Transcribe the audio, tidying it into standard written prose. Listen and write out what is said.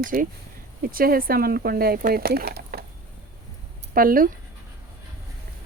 ఇచ్చేసేసామనుకోండి, అయిపోయింది. పళ్ళు.